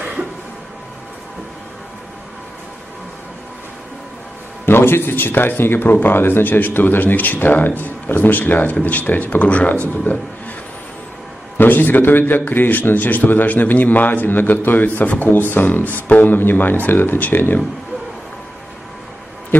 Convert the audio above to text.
Научитесь читать книги Прабхупады означает, что вы должны их читать, размышлять, когда читаете, погружаться туда. Научитесь готовить для Кришны означает, что вы должны внимательно готовить со вкусом, с полным вниманием, сосредоточением. И